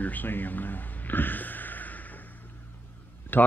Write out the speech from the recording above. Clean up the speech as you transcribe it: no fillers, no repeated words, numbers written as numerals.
You're seeing him now.